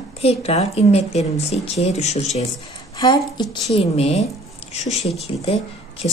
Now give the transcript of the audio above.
Tekrar ilmeklerimizi ikiye düşüreceğiz. Her iki ilmeği şu şekilde.